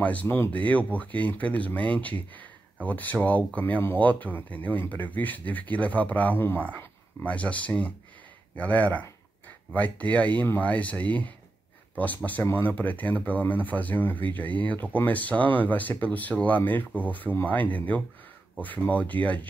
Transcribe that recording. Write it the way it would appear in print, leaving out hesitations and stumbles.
Mas não deu, porque infelizmente aconteceu algo com a minha moto, entendeu? Imprevisto, tive que levar para arrumar. Mas assim, galera, vai ter aí mais aí. Próxima semana eu pretendo pelo menos fazer um vídeo aí. Eu tô começando, vai ser pelo celular mesmo que eu vou filmar, entendeu? Vou filmar o dia a dia.